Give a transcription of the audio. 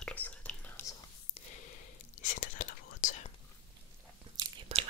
Rossore del naso, si sente dalla voce e per la